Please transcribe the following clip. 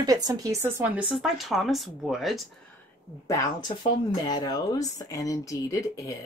Bits and pieces one. This is by Thomas Wood, Bountiful Meadows, and indeed it